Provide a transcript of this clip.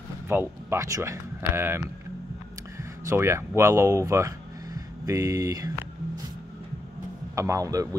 volt battery. So yeah, well over the amount that